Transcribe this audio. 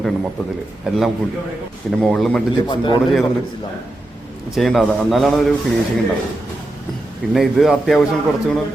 മൊത്തത്തിൽ എല്ലാം കൂട്ടി. പിന്നെ മുകളിൽ മറ്റേ ജിപ്സം ബോർഡ് ചെയ്തിട്ടുണ്ട്, ചെയ്യേണ്ട അത് എന്നാലാണ് ഒരു ഫിനിഷിങ് ഉണ്ടാവുക. പിന്നെ ഇത് അത്യാവശ്യം കുറച്ചുകൂടെ.